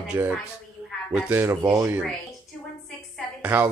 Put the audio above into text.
Objects within a volume. How